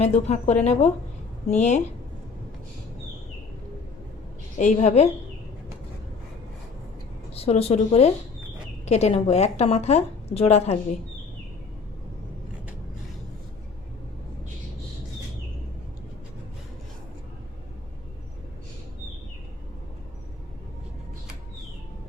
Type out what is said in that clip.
দু ফাঁক করে নেব, নিয়ে এইভাবে সরু সরু করে কেটে নেব। একটা মাথা জোড়া থাকবে।